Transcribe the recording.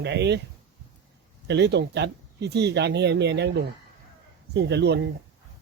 ใด ก็เลยต้องจัดพิธีการแห่แม่นางดง ซึ่งก็ล้วน